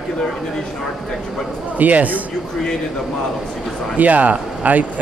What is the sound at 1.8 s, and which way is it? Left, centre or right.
Speech, right.